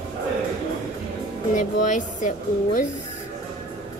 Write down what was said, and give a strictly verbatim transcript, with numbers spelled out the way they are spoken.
Ne boj se uz.